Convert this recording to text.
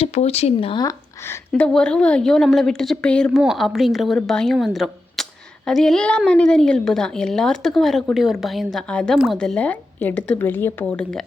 போச்சுன்னா இந்த உறவு ஐயோ நம்மளை விட்டுட்டு போயிருமோ அப்படிங்கிற ஒரு பயம் வந்துடும். அது எல்லா மனிதன் இயல்பு தான், எல்லாத்துக்கும் வரக்கூடிய ஒரு பயம்தான். அதை முதல்ல எடுத்து வெளியே போடுங்க.